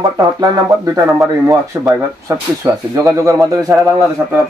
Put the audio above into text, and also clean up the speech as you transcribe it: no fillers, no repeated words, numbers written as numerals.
নাম্বারটা hotline number, দুইটা number imo, WhatsApp, ভাইবার সব কিছু আছে। যোগাযোগের মাধ্যমে সারা বাংলাদেশ আপনারা।